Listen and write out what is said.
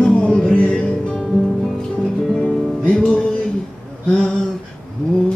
Nombre, me voy a morir.